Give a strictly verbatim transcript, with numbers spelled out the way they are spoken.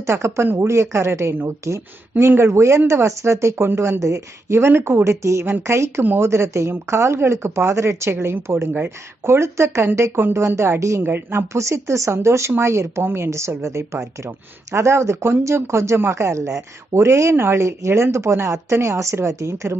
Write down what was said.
தகப்பன் ஊழியக்காரரை நோக்கி, நீங்கள் உயர்ந்த வஸ்திரத்தை கொண்டு வந்து இவனுக்கு உடுத்தி இவன் கைக்கு மோதிரத்தையும் கால்களுக்கு பாதரட்சைகளையும் போடுங்கள், கொழுத்த கன்றை கொண்டு வந்து அடியுங்கள், நாம் புசித்து சந்தோஷமாயிருப்போம் என்று சொல்வதை பார்க்கிறோம். அதாவது கொஞ்சம் கொஞ்சமாக அல்ல, ஒரே நாளில் இழந்து போன அத்தனை ஆசீர்வாதத்தையும் திரும்ப.